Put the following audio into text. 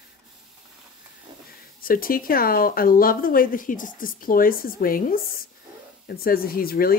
So Tikal, I love the way that he just deploys his wings and says that he's really